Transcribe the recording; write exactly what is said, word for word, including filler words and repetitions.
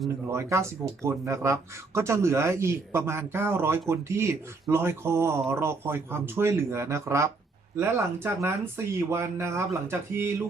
หนึ่งร้อยเก้าสิบหก คนนะครับ ก็จะเหลืออีกประมาณ เก้าร้อย คนที่ลอยคอรอคอยความช่วยเหลือนะครับ และหลังจากนั้น สี่ วันนะครับ หลังจากที่ลูก